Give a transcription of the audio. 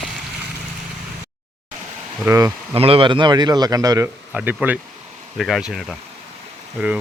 ഒരു നമ്മൾ വരുന്ന വഴിയിലുള്ള കണ്ട ഒരു അടിപൊളി ഒരു കാഴ്ചയാണ് കേട്ടോ. ഒരു